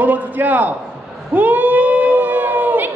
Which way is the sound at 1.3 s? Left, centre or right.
Right.